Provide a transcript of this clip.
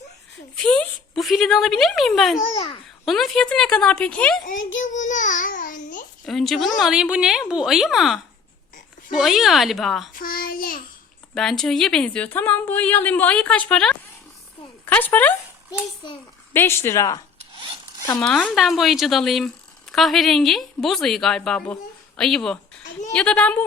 Fil. Bu fili de alabilir miyim ben? Sonra. Onun fiyatı ne kadar peki? Önce bunu al anne. Önce bunu mu alayım? Bu ne? Bu ayı mı? Bu ayı galiba. Fare. Bence ayıya benziyor. Tamam, bu ayıyı alayım. Bu ayı kaç para? Kaç para? 5 lira. 5 lira. Tamam, ben bu ayıcı da alayım. Kahverengi boz ayı galiba bu. Ayı bu. Ya da ben bu